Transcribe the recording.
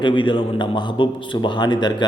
వీధిలో ఉన్న మహబూబ్ సుబహాని దర్గా.